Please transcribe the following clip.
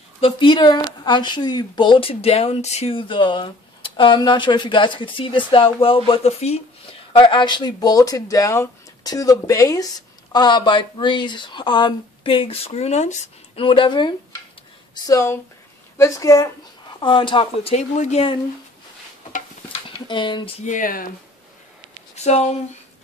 The feet are actually bolted down to the, I'm not sure if you guys could see this that well, but the feet are actually bolted down to the base by three big screw nuts and whatever. So let's get on top of the table again. And yeah, so